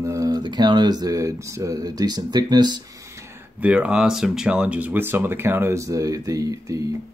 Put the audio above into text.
The counters, they're a decent thickness. There are some challenges with some of the counters. The